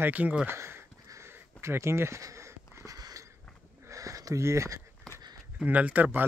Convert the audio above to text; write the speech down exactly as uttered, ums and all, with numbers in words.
Hiking और trekking है। तो ये नलतर बाल।